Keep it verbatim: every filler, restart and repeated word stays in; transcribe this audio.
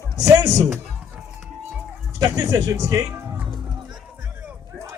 Sensu w taktyce rzymskiej.